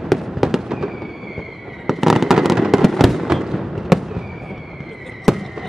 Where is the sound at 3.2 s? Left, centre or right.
Centre.